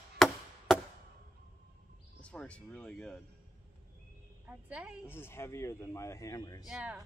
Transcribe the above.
This works really good. I'd say. This is heavier than my hammers. Yeah.